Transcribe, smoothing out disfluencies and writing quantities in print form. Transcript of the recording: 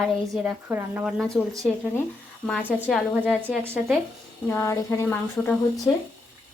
আর এই যে দেখো রান্নাবান্না চলছে, এখানে মাছ আছে, আলু ভাজা আছে একসাথে, আর এখানে মাংসটা হচ্ছে।